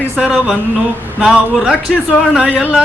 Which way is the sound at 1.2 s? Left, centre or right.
Centre.